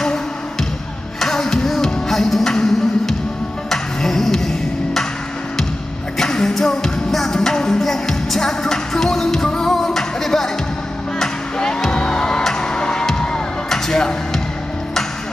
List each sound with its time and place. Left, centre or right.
1.2 s music: centre
6.1 s music: centre
13.7 s a sound: centre